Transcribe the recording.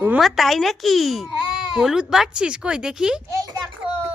উমা, তাই নাকি? হলুদ বাটছিস? কই দেখি। এই দেখো।